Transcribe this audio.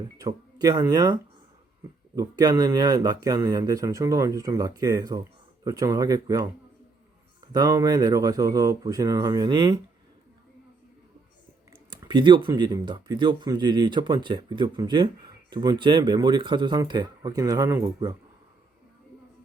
적게 하냐, 높게 하느냐, 낮게 하느냐인데 저는 충동 감지 좀 낮게 해서 설정을 하겠고요. 그 다음에 내려가셔서 보시는 화면이 비디오 품질입니다. 비디오 품질이 첫 번째 비디오 품질, 두 번째 메모리 카드 상태 확인을 하는 거고요.